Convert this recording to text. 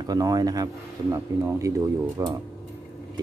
ก็น้อยนะครับสำหรับพี่น้องที่ดูอยู่ก็